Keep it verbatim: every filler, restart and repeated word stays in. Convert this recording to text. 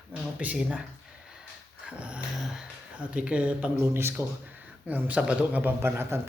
Ang opisina. Ah, uh, atoy ke pang Lunes ko. Um, Sabado nga bambanatan.